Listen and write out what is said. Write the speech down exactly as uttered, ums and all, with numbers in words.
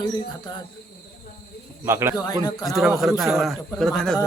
वगैरे खातात. माकडा जो आहे ना, करावा जित्राबा करत नाही वाटतं, पण करत नाही ना.